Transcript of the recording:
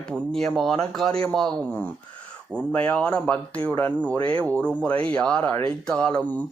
புண்ணியமான காரியமாகும். உண்மையான பக்தியுடன் ஒரே ஒரு முறை யார் அழைத்தாலும்.